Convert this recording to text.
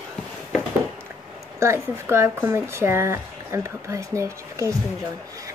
Like, subscribe, comment, share, and put post notifications on.